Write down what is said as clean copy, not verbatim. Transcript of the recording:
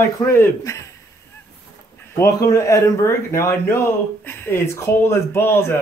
My crib. Welcome to Edinburgh. Now I know it's cold as balls out.